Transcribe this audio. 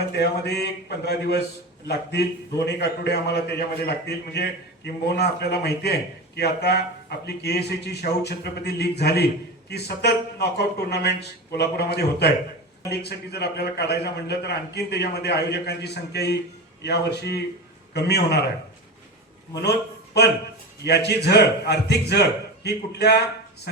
त्यामध्ये एक 15 दिवस लागतील, 2 एक आठवडे आम्हाला त्याच्यामध्ये लागतील. म्हणजे किंबहुना आपल्याला माहिती आहे की आता आपली केएसएची शाहू छत्रपती लीग झाली की सतत नॉकआउट टुर्नामेंट्स कोल्हापुरामध्ये होत आहेत. लीगसाठी जर आपल्याला काढायचं म्हणलं तर आणखीन त्याच्यामध्ये आयोजकांची संख्याही यावर्षी कमी होणार आहे. म्हणून पण याची झळ, आर्थिक झळ ही कुठल्या